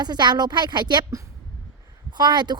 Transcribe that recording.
ราศจากโรคภัยไข้เจ็บ ขอให้ทุก